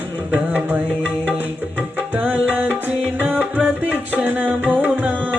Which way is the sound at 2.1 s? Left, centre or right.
Right.